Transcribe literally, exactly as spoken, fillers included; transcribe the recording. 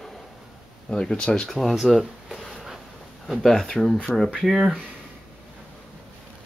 Another good sized closet. A bathroom for up here.